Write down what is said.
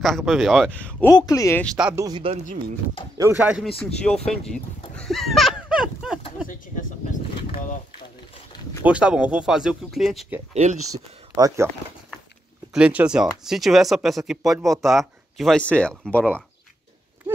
Carga pra ver. Olha, o cliente tá duvidando de mim. Eu já me senti ofendido. Você tira essa peça aqui e coloca pra ver. Pois tá bom, eu vou fazer o que o cliente quer. Ele disse, aqui ó. O cliente disse assim, ó, se tiver essa peça aqui, pode botar que vai ser ela. Bora lá.